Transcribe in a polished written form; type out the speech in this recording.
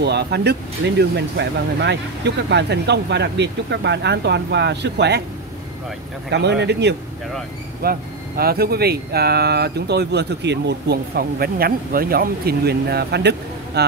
Của Phan Đức lên đường mạnh khỏe vào ngày mai. Chúc các bạn thành công và đặc biệt chúc các bạn an toàn và sức khỏe. Rồi, cảm ơn anh Đức nhiều. Dạ rồi. Vâng, thưa quý vị, chúng tôi vừa thực hiện một cuộc phỏng vấn ngắn với nhóm thiện nguyện Phan Đức.